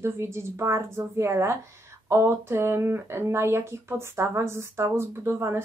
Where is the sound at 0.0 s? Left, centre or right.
Right.